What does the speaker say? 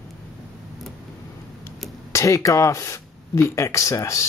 Take off the excess.